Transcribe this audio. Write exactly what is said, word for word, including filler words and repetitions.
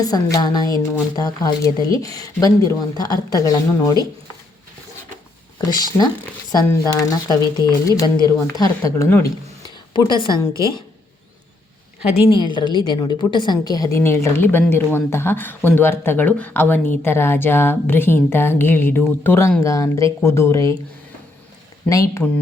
ಸಂಧಾನ ಎನ್ನುವಂತಹ ಕಾವ್ಯದಲ್ಲಿ ಬಂದಿರುವಂಥ ಅರ್ಥಗಳನ್ನು ನೋಡಿ. ಕೃಷ್ಣ ಸಂಧಾನ ಕವಿತೆಯಲ್ಲಿ ಬಂದಿರುವಂಥ ಅರ್ಥಗಳು ನೋಡಿ. ಪುಟ ಸಂಖ್ಯೆ ಹದಿನೇಳರಲ್ಲಿ ಇದೆ ನೋಡಿ. ಪುಟ ಸಂಖ್ಯೆ ಹದಿನೇಳರಲ್ಲಿ ಬಂದಿರುವಂತಹ ಒಂದು ಅರ್ಥಗಳು ಅವನೀತ ರಾಜ, ಬೃಹಿಂತ, ಗಿಳಿಡು, ತುರಂಗ ಅಂದರೆ ಕುದುರೆ, ನೈಪುಣ್ಯ.